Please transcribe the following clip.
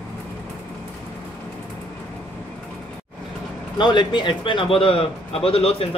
Now let me explain about the load sensor.